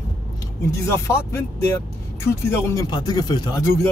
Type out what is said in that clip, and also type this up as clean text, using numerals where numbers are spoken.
Und dieser Fahrtwind, der kühlt wiederum den Partikelfilter, also wieder